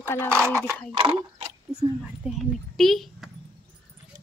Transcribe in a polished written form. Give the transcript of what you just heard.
कलाकारी दिखाई थी, इसमें भरते हैं मिट्टी।